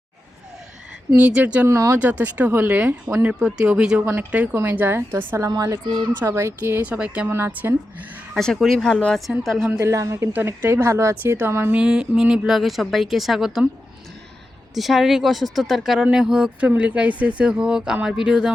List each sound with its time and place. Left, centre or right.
1.1 s a woman's voice: centre
1.6 s a woman's voice: right
2.0 s a woman's voice: centre
4.0 s a woman's voice: right
5.8 s speech: right
6.2 s a woman's voice: right
6.8 s speech: centre
7.3 s a woman's voice: right
8.4 s speech: centre
9.7 s a woman's voice: right
11.7 s speech: centre
14.8 s speech: centre